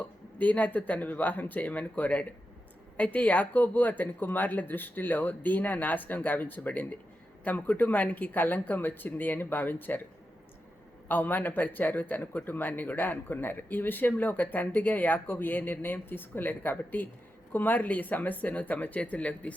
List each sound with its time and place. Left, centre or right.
0.0 s speech: centre
11.1 s speech: left